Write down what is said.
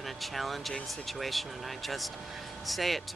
In a challenging situation, and I just say it to